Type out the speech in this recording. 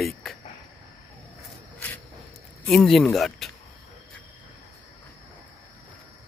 Engine guard.